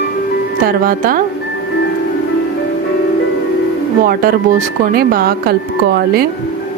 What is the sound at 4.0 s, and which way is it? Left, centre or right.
Speech, right.